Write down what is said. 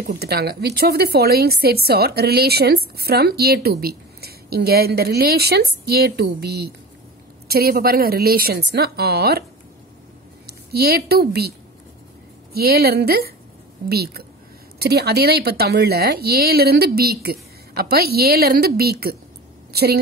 கொடுத்துட்டாங்க. Which of the following sets are relations from A to B? இங்க இந்த relations A to be. சரி, இப்ப பாருங்க, ரிலேஷன்ஸ்னா R A to be, ஏல இருந்து பிக்கு. சரி, அதே தான் இப்ப தமிழ்ல ஏல இருந்து பிக்கு. அப்ப ஏல இருந்து பிக்கு. சரிங்களா?